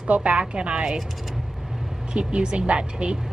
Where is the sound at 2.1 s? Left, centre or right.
Right.